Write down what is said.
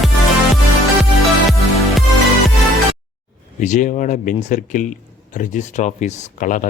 Vijayawada Benz circle register office.